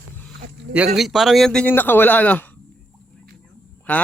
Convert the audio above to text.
Yan, parang yan din yung nakawala, no? Ha?